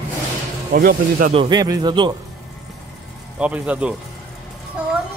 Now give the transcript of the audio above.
Vamos ver o apresentador. Vem, apresentador. Ó o apresentador.